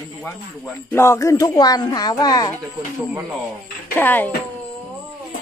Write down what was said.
ทุกวันทุกวัน หล่อขึ้นทุกวันหาว่า มีแต่คนชมว่าหล่อ ใช่